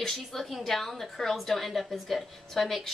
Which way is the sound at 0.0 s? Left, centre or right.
Centre.